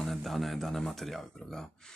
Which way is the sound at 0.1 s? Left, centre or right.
Centre.